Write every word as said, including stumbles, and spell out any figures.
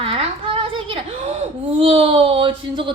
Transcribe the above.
파랑 파랑색이라. 우와, 진서가.